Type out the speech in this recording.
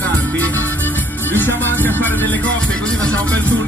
Riusciamo anche a fare delle coppie, così facciamo un bel tour.